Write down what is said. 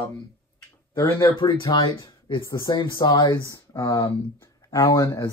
They're in there pretty tight. It's the same size Allen as